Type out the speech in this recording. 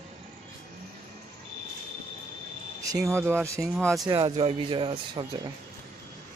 সিংহদ্বার, সিংহ আছে আর জয় বিজয় আছে সব জায়গায়।